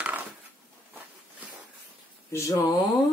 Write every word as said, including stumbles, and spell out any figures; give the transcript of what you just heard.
Jean.